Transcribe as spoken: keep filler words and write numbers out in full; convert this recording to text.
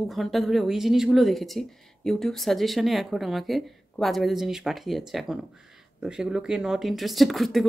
ঘন্টা ধরে ওই জিনিসগুলো দেখেছি, ইউটিউব সাজেশনে এখন আমাকে খুব আজে বাজে জিনিস পাঠিয়ে যাচ্ছে এখনও। তো সেগুলোকে not interested করতে।